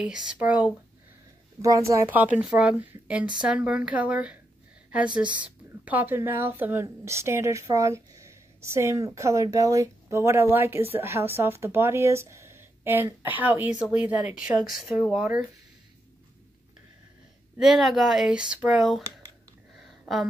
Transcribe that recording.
Spro Bronzeye Poppin' Frog in sunburn color. Has this poppin' mouth of a standard frog, same colored belly, but what I like is how soft the body is and how easily that it chugs through water. Then I got a Spro